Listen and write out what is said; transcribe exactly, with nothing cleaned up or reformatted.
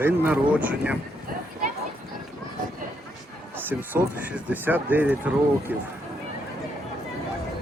День народження. сімсот шістдесят дев'ять років.